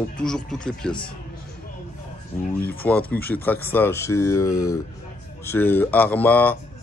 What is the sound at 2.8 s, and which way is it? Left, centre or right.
Speech, centre.